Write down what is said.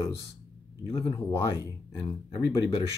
You live in Hawaii, and everybody better.